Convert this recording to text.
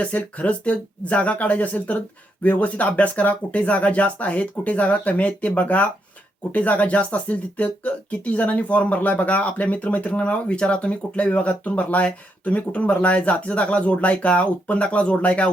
असेल, खरंच ते जागा काढायची असेल तर व्यवस्थित अभ्यास करा. कुठे जागा जास्त आहेत, कुठे जागा कमी आहेत ते बघा. कुठे जागा जास्त असतील तिथे किती जणांनी फॉर्म भरलाय बघा. आपल्या मित्रमैत्रिणींना विचारा, तुम्ही कुठल्या विभागातून भरलाय, तुम्ही कुठून भरलाय, जातीचा दाखला जोडलाय का, उत्पन्न दाखला जोडलाय का.